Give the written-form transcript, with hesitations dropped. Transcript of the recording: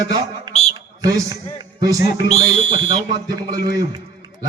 ഫേസ്ബുക്കിലൂടെയും മറ്റു നവമാധ്യമങ്ങളിലൂടെയും.